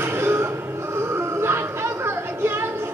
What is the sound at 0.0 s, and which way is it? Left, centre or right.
Music, right.